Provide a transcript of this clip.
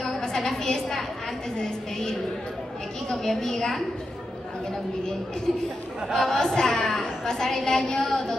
Tengo que pasar la fiesta antes de despedirme. Y aquí con mi amiga, aunque la olvidé, vamos a pasar el año.